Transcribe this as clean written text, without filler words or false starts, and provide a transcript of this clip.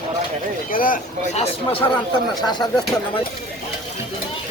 শ্বাস মাস আর আনতাম না, শ্বাস আর ব্যস্ত না।